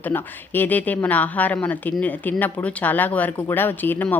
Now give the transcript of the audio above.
ఏదైతే మన ఆహారం మనం తిన్నప్పుడు చాలా వరకు కూడా జీర్ణం.